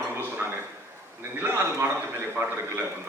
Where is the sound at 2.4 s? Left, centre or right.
Right.